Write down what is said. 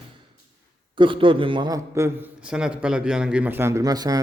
44 min manatdır. Sənəd bələdiyyənin qiymətləndirmə sənədi.